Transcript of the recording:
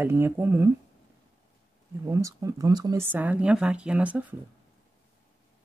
A linha comum. E vamos começar a alinhavar aqui a nossa flor.